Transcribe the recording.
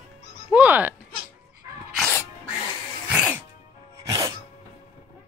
What?